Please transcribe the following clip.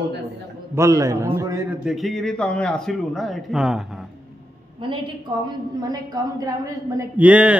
ଭଲ ଲାଗିଲା। ଆପଣଙ୍କର ଏଇଠି ଦେଖିକିରି ତ ଆମେ ଆସିଲୁ ନା ଏଠି। ହଁ। ମାନେ ଏଠି କମ୍, ମାନେ କମ୍ ଗ୍ରାମରେ ମାନେ ଇଏ।